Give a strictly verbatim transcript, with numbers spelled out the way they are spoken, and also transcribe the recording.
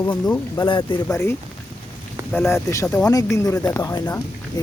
বন্ধু বেলায়েতের বাড়ি, বেলায়েতের সাথে অনেক দিন ধরে দেখা হয় না। এই।